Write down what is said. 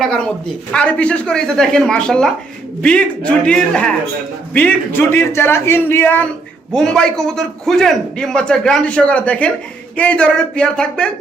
টাকার মধ্যে। আর বিশেষ করে এই যে দেখেন মাশাআল্লাহ বিগ জুটির, হ্যাঁ বিগ জুটির যারা ইন্ডিয়ান বোম্বাই কবুতর খুঁজেন ডিম বাচ্চা গ্যারান্টি সহকারে দেখেন এই ধরনের পেয়ার থাকবে।